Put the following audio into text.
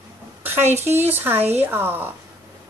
ใครที่ใช้